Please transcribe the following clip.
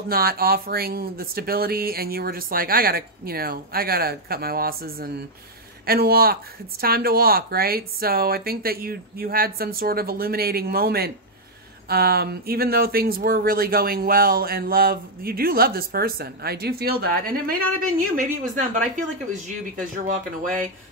Not offering the stability, and you were just like, I gotta cut my losses and walk. It's time to walk, right? So I think that you had some sort of illuminating moment, even though things were really going well and love, you do love this person. I do feel that. And it may not have been you. Maybe it was them, but I feel like it was you because you're walking away.